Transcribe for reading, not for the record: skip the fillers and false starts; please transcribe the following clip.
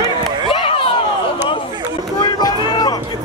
Three right here.